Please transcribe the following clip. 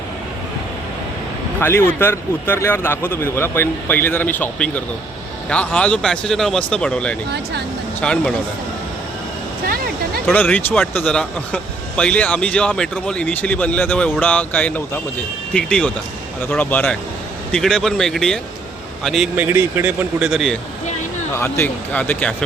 खाली उतरल्यावर दाखवतो मी तुम्हाला, पण पहिले जरा मी शॉपिंग करतो. हा जो पॅसेज आहे ना, मस्त बनवला आहे. हा, छान बनवलं. छान बनवला. छान वाटतं ना? थोडं रिच वाटतं जरा. पहिले आम्ही जेव्हा metro mall initially बनला तेव्हा एवढा काही नव्हता, म्हणजे ठीक ठीक होता. आता थोडा बरा आहे. तिकडे पण मेगडी आहे आणि एक मेगडी इकडे पण कुठेतरी आहे. ते आहे ना. आता कॅफे.